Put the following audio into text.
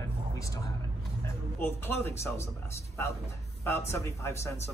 We still have it. Well, clothing sells the best. About 75 cents.